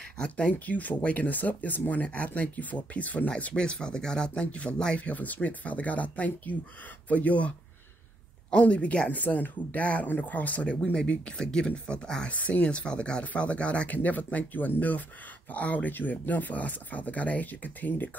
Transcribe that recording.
I thank you for waking us up this morning. I thank you for a peaceful night's rest, Father God. I thank you for life, health, and strength, Father God. I thank you for your only begotten Son who died on the cross so that we may be forgiven for our sins, Father God. Father God, I can never thank you enough for all that you have done for us. Father God, I ask you to continue to